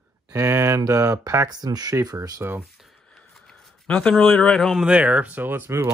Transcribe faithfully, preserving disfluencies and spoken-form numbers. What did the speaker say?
And uh, Paxton Schaefer. So nothing really to write home there. So let's move on.